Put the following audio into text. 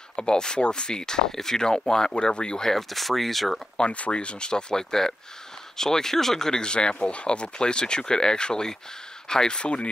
about 4 feet if you don't want whatever you have to freeze or unfreeze and stuff like that. So like here's a good example of a place that you could actually hide food and